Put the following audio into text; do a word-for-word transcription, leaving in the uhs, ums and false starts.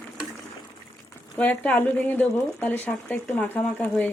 কয়েকটা আলু ভেঙে দেবো, তাহলে শাকটা একটু মাখা মাখা হয়ে।